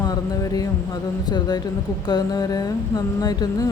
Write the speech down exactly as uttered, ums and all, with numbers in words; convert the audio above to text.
മാറുന്നവരെയും അതൊന്ന് ചെറുതായിട്ടൊന്ന് കുക്കാകുന്നവരെ നന്നായിട്ടൊന്ന്.